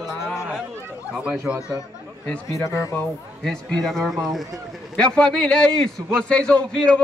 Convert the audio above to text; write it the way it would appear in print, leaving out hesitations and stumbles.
Calma, Jota. Respira, meu irmão. Respira, meu irmão. Minha família, é isso. Vocês ouviram.